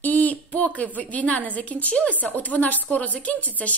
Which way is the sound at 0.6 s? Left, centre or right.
Left.